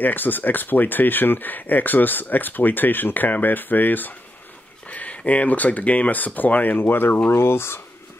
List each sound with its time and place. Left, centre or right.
0.0 s speech: left